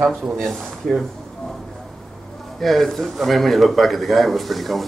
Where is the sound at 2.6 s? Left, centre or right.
Centre.